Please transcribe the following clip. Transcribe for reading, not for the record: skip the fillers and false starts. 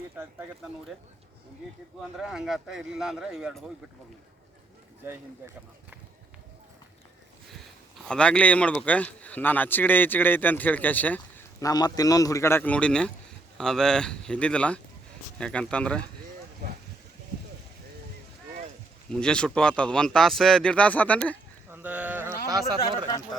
ಆಗತ್ತೆ ನೋಡಿ. ಒಂದು ಇದ್ದು ಅಂದ್ರೆ ಹಂಗಾತ, ಇರಲಿಲ್ಲ ಅಂದ್ರೆ ಇವೆರಡು ಹೋಗಿ ಬಿಟ್ಟು ಬರ್ಬೋದು. ಜೈ ಹಿಂದ್, ಜೈ ಕರ್ನಾಟಕ. ಅದಾಗಲೇ ಏನು ಮಾಡ್ಬೇಕು, ನಾನು ಆಚೆಗಡೆ ಈಚೆಗಡೆ ಐತೆ ಅಂತ ಹೇಳಿ ಕ್ಯಾಶೆ ನಾ ಮತ್ತೆ ಇನ್ನೊಂದು ಹುಡುಕಾಡಕ್ಕೆ ನೋಡೀನಿ, ಅದು ಇದ್ದಿದ್ದಿಲ್ಲ. ಯಾಕಂತಂದ್ರೆ ಮುಂಜಾನೆ ಸುಟ್ಟು ಆತದ. ಒಂದು ತಾಸು 1.5 ತಾಸು ಆತನ್ರಿ. ಒಂದು ತಾಸು ಆತ್ ನೋಡ್ರಿ.